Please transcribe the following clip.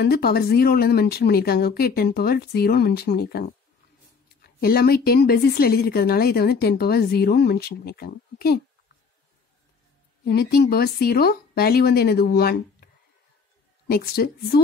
வந்து பவர் ஜீரோலேருந்து மென்ஷன் பண்ணியிருக்காங்க. ஓகே, 10 பவர் 0 mention பண்ணியிருக்காங்க. எல்லாமே 10 பேசிஸில் எழுதியிருக்கிறதுனால இதை வந்து 10 பவர் 0ன்னு மென்ஷன் பண்ணியிருக்காங்க. Okay, anything power 0 value வந்து என்னது? 1. நெக்ஸ்ட்.